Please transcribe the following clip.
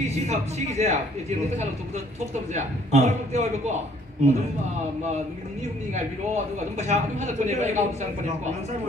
ꯁꯤꯒꯤꯁꯦ ATM ꯄꯩꯁꯥ ꯂꯧꯊꯣꯛꯄꯗ ꯊꯣꯛꯇꯕꯁꯦ ꯃꯔꯛ ꯃꯔꯛꯇ ꯌꯥꯎꯋꯦꯕꯀꯣ꯫ ꯑꯗꯨꯝ ꯅꯨꯃꯤꯠ ꯅꯤꯅꯤ ꯍꯨꯝꯅꯤ ꯉꯥꯏꯕꯤꯔꯣ, ꯑꯗꯨꯒ ꯑꯗꯨꯝ ꯄꯩꯁꯥ ꯑꯗꯨꯝ ꯍꯜꯂꯛꯄꯅꯦꯕ, ꯑꯦꯀꯥꯎꯟꯗ ꯆꯪꯉꯛꯄꯅꯦꯕꯀꯣ꯫